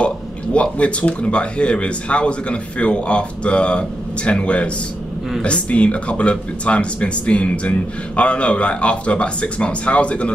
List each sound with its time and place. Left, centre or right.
0.0 s speech: left